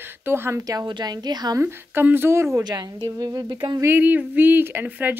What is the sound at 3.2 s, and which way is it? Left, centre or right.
Speech, right.